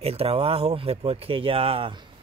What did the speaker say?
El trabajo, después que ya